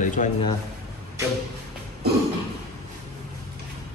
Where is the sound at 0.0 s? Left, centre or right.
Left.